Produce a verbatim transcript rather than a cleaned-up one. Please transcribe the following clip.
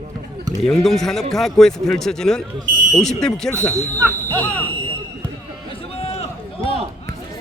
네, 영동산업과학고에서 펼쳐지는 오십 대부 결승.